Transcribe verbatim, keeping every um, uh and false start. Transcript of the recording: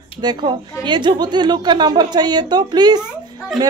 देखो, ये युवती लोग का नंबर चाहिए तो प्लीज।